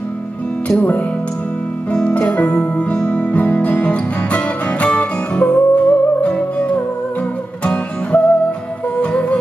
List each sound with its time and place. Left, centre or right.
0.7 s speech: left
2.0 s music: centre